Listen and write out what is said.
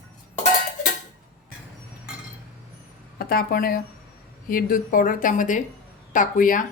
आता आपण ही दूध पावडर त्यामध्ये टाकूया.